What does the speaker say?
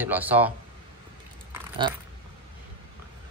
Lò xo. Đó.